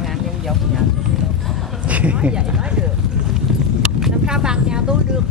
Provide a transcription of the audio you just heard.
Ngang giống giống nhà. Nói vậy nói được. Làm sao bằng nhà tôi được?